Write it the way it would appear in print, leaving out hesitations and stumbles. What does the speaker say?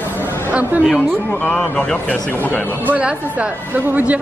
Un peu Et en dessous, un burger qui est assez gros quand même. Voilà, c'est ça. Donc pour vous dire.